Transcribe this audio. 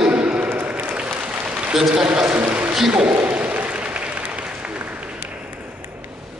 ぶつかります。秘宝。